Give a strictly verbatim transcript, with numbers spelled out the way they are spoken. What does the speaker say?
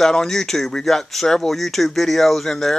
Out on YouTube. We've got several YouTube videos in there.